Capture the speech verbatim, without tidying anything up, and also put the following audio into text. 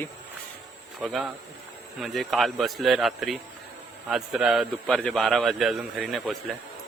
बघा, म्हणजे काल बसलोय रात्री, आज रा- दुपारचे बारा वाजले, अजून घरी नाही पोचले.